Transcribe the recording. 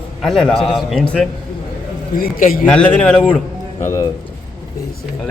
അല്ലല്ല, മീൻസ് നല്ലതിന് വില കൂടും. അതെ.